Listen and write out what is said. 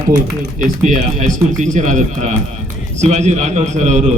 SP high school teacher ಆದಂತಹ Shivaji Rathod sir ಅವರು.